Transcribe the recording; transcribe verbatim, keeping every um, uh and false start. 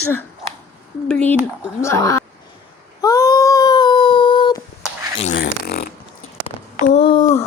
Блін. А. О.